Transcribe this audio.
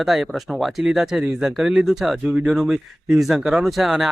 હતા એ પ્રશ્નો વાંચી લીધા છે, રિવિઝન કરી લીધું છે. હજુ વિડીયોનું બી રિવિઝન કરવાનું છે અને.